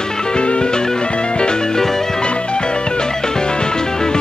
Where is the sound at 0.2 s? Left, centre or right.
Left.